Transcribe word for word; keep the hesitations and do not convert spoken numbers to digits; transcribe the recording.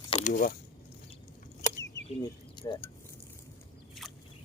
สิอยู่ปะ ที่มีแต่